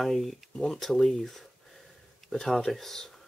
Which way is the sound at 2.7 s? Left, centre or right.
Centre.